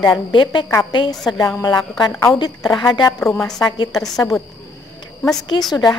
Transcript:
Dan BPKP sedang melakukan audit terhadap rumah sakit tersebut. Meski sudah